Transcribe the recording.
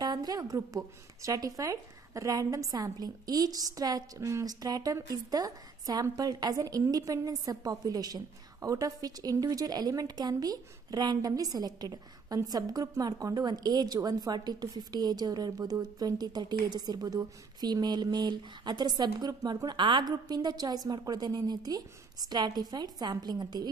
ಅಂದರೆ group, stratified random sampling. Each stratum is the sampled as an independent sub population out of which individual element can be randomly selected. ಒಂದು ಸಬ್ group ಮಾಡಿಕೊಂಡು ಒಂದು age, ಒಂದು 40 to 50 age ಅವರು ಇರ್ಬೋದು, 20-30 ages ಇರ್ಬೋದು, female, ಮೇಲ್, ಆ ಥರ ಸಬ್ ಗ್ರೂಪ್ ಮಾಡ್ಕೊಂಡು ಆ ಗ್ರೂಪಿಂದ ಚಾಯ್ಸ್ ಮಾಡ್ಕೊಳ್ಳೋದನ್ನ ಏನು ಹೇಳ್ತೀವಿ? ಸ್ಟ್ರಾಟಿಫೈಡ್ ಸ್ಯಾಂಪ್ಲಿಂಗ್ ಅಂತೀವಿ.